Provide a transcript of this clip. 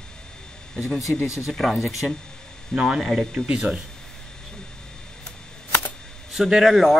As you can see, this is a transaction non-additive dissolve. So there are a lot